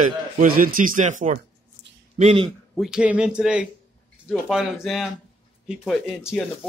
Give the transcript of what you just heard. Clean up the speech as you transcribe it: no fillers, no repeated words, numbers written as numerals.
What does NT stand for? Meaning, we came in today to do a final exam. He put NT on the board.